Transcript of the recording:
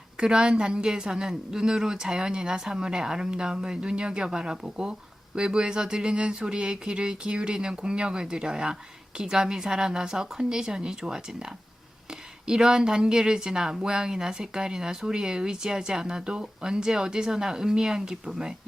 그러한 단계에서는 눈으로 자연이나 사물의 아름다움을 눈여겨 바라보고 외부에서 들리는 소리에 귀를 기울이는 공력을 들여야 기감이 살아나서 컨디션이 좋아진다. 이러한 단계를 지나 모양이나 색깔이나 소리에 의지하지 않아도 언제 어디서나 음미한 기쁨을